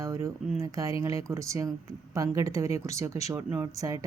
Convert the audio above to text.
ഒരു കാര്യങ്ങളെക്കുറിച്ച്, പങ്കെടുത്തവരെക്കുറിച്ചൊക്കെ ഷോർട്ട് നോട്ട്സായിട്ട്.